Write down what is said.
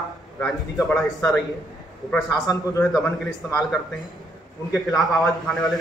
राजनीति का बड़ा हिस्सा रही है। वो प्रशासन को जो है दमन के लिए इस्तेमाल करते हैं, उनके खिलाफ आवाज़ उठाने वाले।